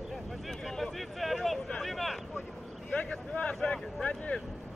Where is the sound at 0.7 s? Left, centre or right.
Centre.